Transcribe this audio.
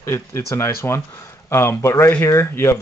It's a nice one. But right here, you have